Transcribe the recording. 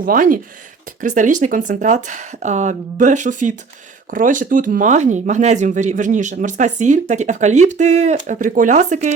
Ванні кристалічний концентрат Бешофіт. Коротше, тут магній, магнезіум, верніше, морська сіль, такі евкаліпти, приколясики.